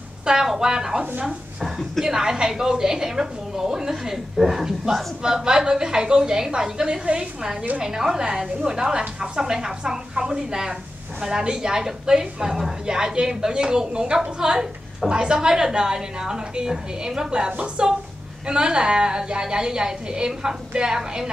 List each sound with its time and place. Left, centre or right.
0.2 s a woman's voice: centre
1.6 s a woman's voice: centre
2.0 s a woman's voice: centre